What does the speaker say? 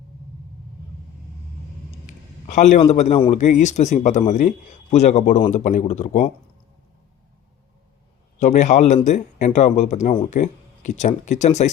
ஹால்லேயே வந்து பார்த்திங்கன்னா உங்களுக்கு ஈஸ்ட் ஃபேஸிங் பார்த்த மாதிரி பூஜா கபோர்டும் வந்து பண்ணி கொடுத்துருக்கோம். ஸோ அப்படியே ஹால்லேருந்து என்ட்ரு ஆகும்போது பார்த்திங்கன்னா உங்களுக்கு கிச்சன் சைஸ்.